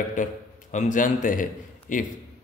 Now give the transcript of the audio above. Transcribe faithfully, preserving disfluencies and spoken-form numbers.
हम जानते हैं इफ़.